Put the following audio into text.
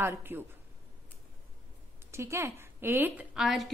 R cube, ठीक है, 8r।